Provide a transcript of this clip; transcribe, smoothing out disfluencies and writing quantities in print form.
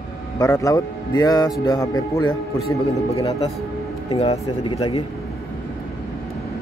Barat Laut dia sudah hampir full ya, kursinya untuk bagian atas, tinggal sedikit lagi.